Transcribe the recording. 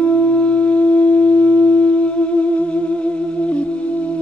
(no speech)